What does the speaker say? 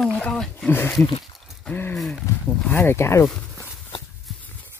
Quá là cá luôn.